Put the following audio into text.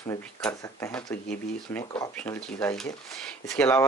में भी कर सकते हैं। तो ये भी इसमें एक ऑप्शनल चीज़ आई है। इसके अलावा।